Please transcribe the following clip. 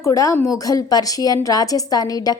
కూడా ముఘల్, పర్షియన్, రాజస్థానీ,